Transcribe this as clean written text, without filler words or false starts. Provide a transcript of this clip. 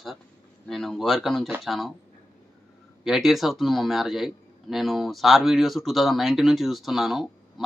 Sir, నేను గోరక నుంచి వచ్చాను. 8 ఇయర్స్ అవుతుంది మా మ్యారేజ్ అయ్యి. నేను సార్ వీడియోస్ 2019 నుంచి చూస్తున్నాను.